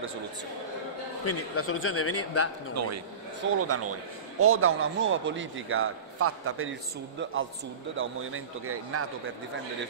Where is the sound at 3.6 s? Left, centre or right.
Right.